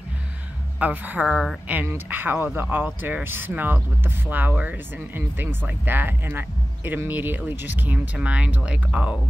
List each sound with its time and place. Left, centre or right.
0.7 s speech: centre